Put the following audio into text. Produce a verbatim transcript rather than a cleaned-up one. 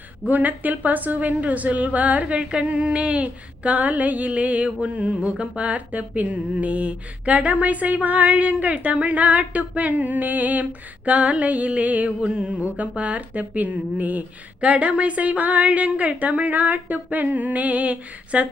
குணத்தில் பசுவென்று சொல்வார்கள் கண்ணே, காலையிலே உன் முகம் பார்த்த பின்னே கடமை செய்வாள் எங்கள் தமிழ்நாட்டு பெண்ணே. காலையிலே உன் முகம் பார்த்த பின்னே கடமை செய்வாள் எங்கள் தமிழ்நாட்டு பெண்ணே. சத்.